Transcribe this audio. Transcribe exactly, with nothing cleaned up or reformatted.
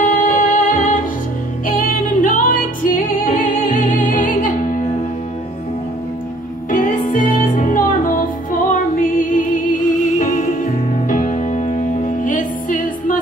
In anointing. This is normal for me. This is my